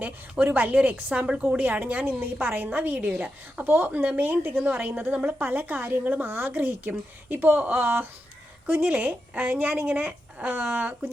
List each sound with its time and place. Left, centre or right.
0.0 s a woman's voice: right